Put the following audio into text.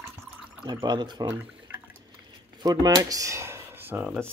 I bought it from FoodMaxx. So let's